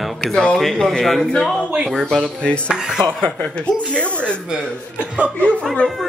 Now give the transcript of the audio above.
Because I can't hang. No, wait. We're about to play some cards. Who camera is this? You for real?